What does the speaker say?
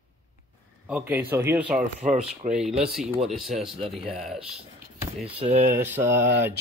Okay, so here's our first crate. Let's see what it says that he has. It says